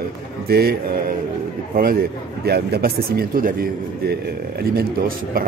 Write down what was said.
de problema de abastecimiento de alimentos para.